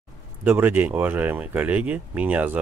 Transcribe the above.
Добрый день, уважаемые коллеги. Меня зовут